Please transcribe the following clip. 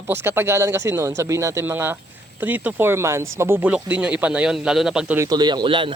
Tapos katagalan kasi noon, sabihin natin mga 3 to 4 months, mabubulok din yung ipa na yon, lalo na pag tuloy-tuloy ang ulan.